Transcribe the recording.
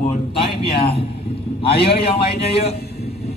Time ya. Ayo yang lainnya yuk.